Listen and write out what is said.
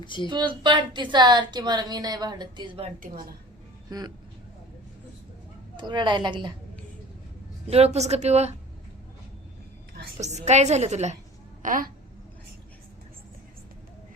तूच भांडती सारखी मला, मी नाही भांडत, तीच भांडती मला. तू रडायला लागला. डोळ पुसक पिवा. काय झालं तुला? आ?